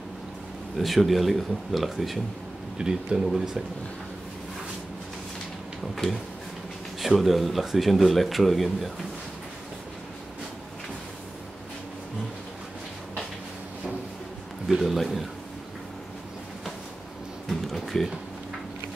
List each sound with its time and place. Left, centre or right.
0.7 s speech: centre
2.8 s speech: centre
7.0 s speech: centre
14.8 s speech: centre
17.5 s a sound: centre